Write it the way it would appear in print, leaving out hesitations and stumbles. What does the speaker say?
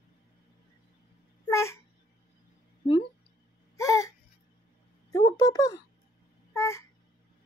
Ma. Hmm? Tawag Papa.